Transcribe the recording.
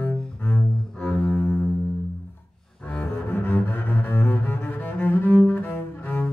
(no speech)